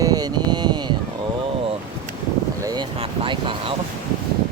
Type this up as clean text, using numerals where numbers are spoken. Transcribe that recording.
นี่โอ้ ทะเลหาดทรายขาว